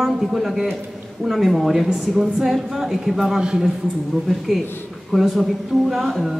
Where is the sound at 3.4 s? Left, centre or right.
Centre.